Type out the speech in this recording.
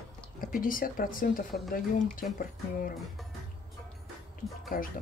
А 50% отдаем тем партнерам. Тут каждому.